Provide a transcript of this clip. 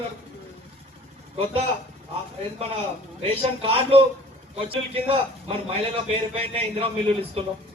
కొత్త మన రేషన్ కార్డులు ఖర్చుల కింద మన మహిళల పేరు పైన ఇందిరమ్మ ఇల్లులు ఇస్తున్నాం.